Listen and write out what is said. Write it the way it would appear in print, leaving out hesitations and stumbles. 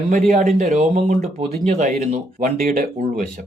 ചെമ്മരിയാടിന്റെ രോമം കൊണ്ട് പൊതിഞ്ഞതായിരുന്നു വണ്ടിയുടെ ഉൾവശം.